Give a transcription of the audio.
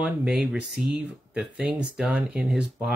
may receive the things done in his body.